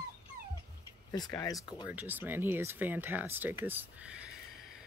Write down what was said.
This guy is gorgeous, man. He is fantastic. This.